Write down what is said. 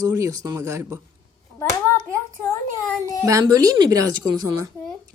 Zor yiyorsun ama galiba. Baba biraz yani. Ben böleyim mi birazcık onu sana?